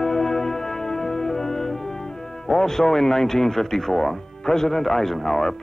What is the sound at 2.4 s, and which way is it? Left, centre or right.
Speech, centre.